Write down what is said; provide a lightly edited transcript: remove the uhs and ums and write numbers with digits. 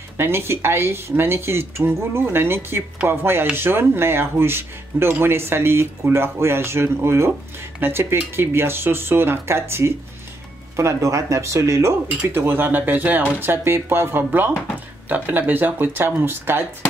Naniki ail, naniki litungulu, naniki poivron ya jaune na ya rouge, nde omoni esali couleur oyo ya jaune oyo. Natie mpe cube ya soso na kati mpona dorade na biso lelo. Et puis tokozala na besoin ya kotia mpe poivre blanc, to mpe na besoin ya kotia muscade.